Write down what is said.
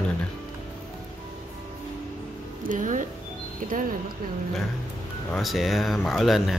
Rồi nè. Đó, cái đó là bắt đầu là đó, nó sẽ mở lên nè.